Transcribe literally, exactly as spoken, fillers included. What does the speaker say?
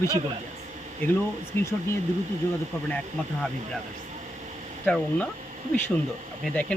বেশি গর্জিয়াস। এগুলো স্ক্রিনশট নিয়ে দ্রুত যোগাযোগ করবেন একমাত্র হাবিব ব্রাদার্স। এটার ওড়না খুবই সুন্দর, আপনি দেখেন।